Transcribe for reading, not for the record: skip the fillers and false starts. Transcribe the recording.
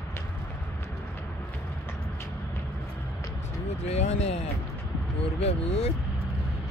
چی بود ریحانه؟ گربه بود؟